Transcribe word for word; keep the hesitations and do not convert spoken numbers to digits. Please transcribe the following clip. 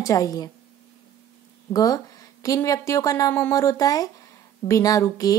चाहिए। ग, किन व्यक्तियों का नाम अमर होता है? बिना रुके।